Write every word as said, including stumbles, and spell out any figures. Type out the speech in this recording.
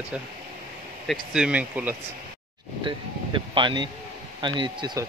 अच्छा, एक स्विमिंग पूलच ते हे पाणी आणि इथची स्वच्छ.